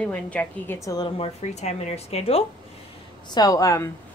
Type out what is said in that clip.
When Jackie gets a little more free time in her schedule. So,